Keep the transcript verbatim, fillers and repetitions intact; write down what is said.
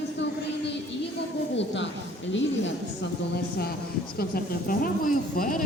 України Іво Бобул та Лілія Сандулеса з концертною програмою «Берег».